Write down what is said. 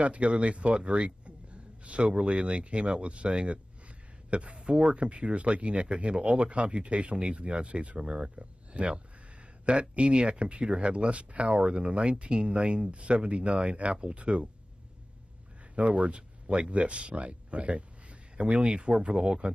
Got together and they thought very soberly, and they came out with saying that four computers like ENIAC could handle all the computational needs of the United States of America. Yeah. Now, that ENIAC computer had less power than a 1979 Apple II. In other words, like this. Right. Okay. And we only need four for the whole country.